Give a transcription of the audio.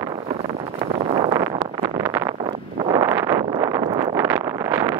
(no speech)